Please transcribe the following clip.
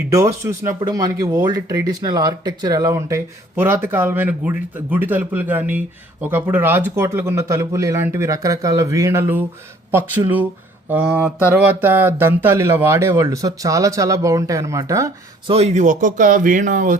ఈ డోర్స్ చూసినప్పుడు మనకి old traditional architecture ఎలా ఉంటాయి, పురాతకాలమైన గుడి తలుపులు కానీ, ఒకప్పుడు రాజుకోటలకు ఉన్న తలుపులు, ఇలాంటివి రకరకాల వీణలు, పక్షులు, తర్వాత దంతాలు ఇలా వాడేవాళ్ళు. సో చాలా చాలా బాగుంటాయి అన్నమాట. సో ఇది ఒక్కొక్క వీణ.